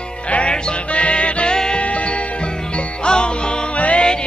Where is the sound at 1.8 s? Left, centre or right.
Left.